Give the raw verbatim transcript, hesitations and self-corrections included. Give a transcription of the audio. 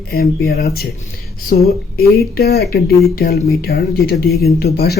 Ampere আছে। So এইটা একটা ডিজিটাল মিটার, যেটা দিয়ে কিন্তু বাসা।